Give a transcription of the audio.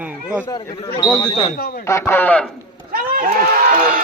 গোল দিতে হবে। কিক করলেন।